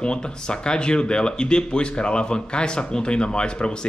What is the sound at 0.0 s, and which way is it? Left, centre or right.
A man's voice, left.